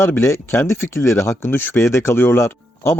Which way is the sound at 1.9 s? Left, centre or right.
Left.